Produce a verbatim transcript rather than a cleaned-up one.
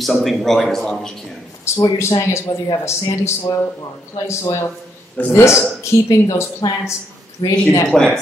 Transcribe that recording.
Something growing as long as you can. So what you're saying is whether you have a sandy soil or a clay soil, this Doesn't matter. Keeping those plants, creating that Keep the plants.